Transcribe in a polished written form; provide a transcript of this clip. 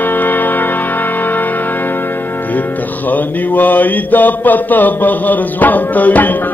دې ته خاني وایي دا پته به هر ځوان ته وي.